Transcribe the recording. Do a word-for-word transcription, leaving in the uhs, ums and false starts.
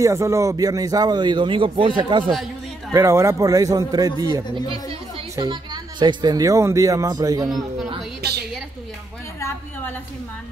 Solo viernes y sábado y domingo por si acaso. Pero ahora por ley son tres días por lo menos. Sí. Se extendió un día más prácticamente. Con los jueguitos de ayer estuvieron buenos. Qué rápido va la semana.